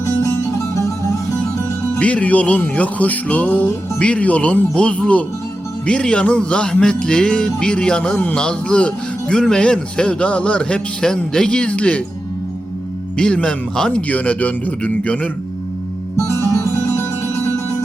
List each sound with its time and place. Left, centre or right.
0.0 s music: left
2.0 s speech: centre
13.1 s speech: centre
16.2 s music: left